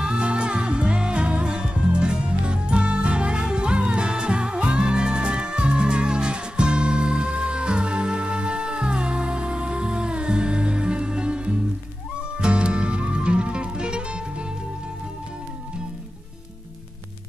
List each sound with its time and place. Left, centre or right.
0.0 s music: right